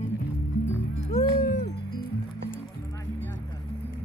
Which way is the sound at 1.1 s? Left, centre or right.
Left.